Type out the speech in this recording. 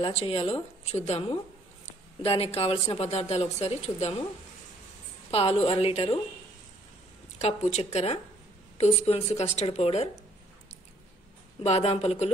ఎలా చేయాలో చూద్దాము. దానికి కావలసిన పదార్థాలు ఒకసారి చూద్దాము. పాలు అర లీటరు, కప్పు చక్కెర, 2 spoons custard powder, బాదాం పలుకులు.